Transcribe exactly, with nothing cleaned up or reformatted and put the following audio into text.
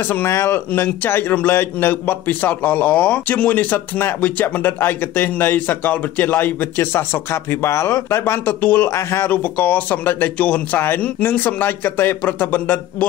សំណាលនិងចែករំលែកនៅបទពិសោធន៍ល្អៗជាមួយនិស្សិតថ្នាក់វេជ្ជបណ្ឌិតឯកទេសនៃសាកលវិទ្យាល័យវិទ្យាសាស្ត្រសុខាភិបាល ដែលបានទទួលអាហារូបករណ៍សម្ដេចតេជោហ៊ុនសែន និងសម្ដេចកតេព្រឹទ្ធបណ្ឌិតប៊ុ